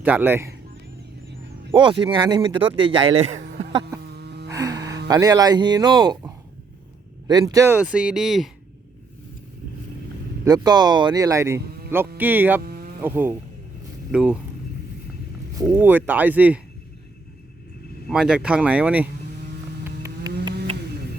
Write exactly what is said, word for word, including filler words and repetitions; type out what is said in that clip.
จัดเลย โอ้ทีมงานนี่มีแต่รถใหญ่ ๆ เลย อันนี้อะไรฮีโน่เรนเจอร์ซีดี แล้วก็นี่อะไรนี่ล็อกกี้ครับ โอ้โห ดู โอ้ย ตายสิ มาจากทางไหนวะนี่